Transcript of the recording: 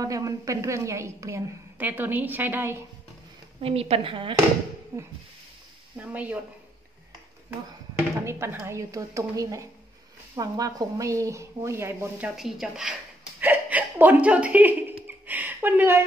เดี๋ยวมันเป็นเรื่องใหญ่อีกเปลี่ยน แต่ตัวนี้ใช้ได้ ไม่มีปัญหา น้ำไม่หยด เนาะตอนนี้ปัญหาอยู่ตัวตรงนี้แหละ หวังว่าคงไม่โอ้ยใหญ่บนเจ้าที่เจ้าทาง บนเจ้าที่ มันเหนื่อย